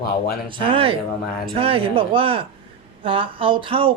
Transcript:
เผาวันอังคาร ใช่ อะไรประมาณนั้น ใช่เห็นบอกว่าเอาเท่า